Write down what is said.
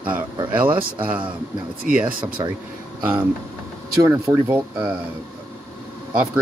Or LS, no, it's ES, I'm sorry. 240 volt off-grid.